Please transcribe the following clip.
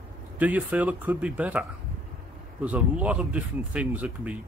Do you feel it could be better? There's a lot of different things that can be